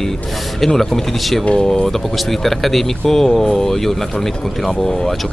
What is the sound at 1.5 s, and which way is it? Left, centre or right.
Speech, centre.